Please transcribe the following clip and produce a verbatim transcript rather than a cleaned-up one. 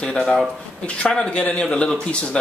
Take that out. Try not to get any of the little pieces left.